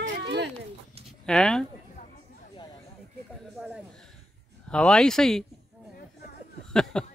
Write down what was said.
हैं? हवा ही सही।